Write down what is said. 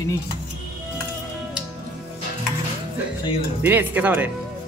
दिनेश कैसा हो रहा है?